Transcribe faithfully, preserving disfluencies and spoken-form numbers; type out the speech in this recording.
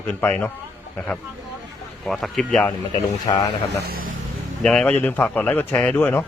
เกินไปเนาะนะครับ เพราะถ้าคลิปยาวเนี่ยมันจะลงช้านะครับนะ ยังไงก็อย่าลืมฝากกดไลค์กดแชร์ด้วยเนาะ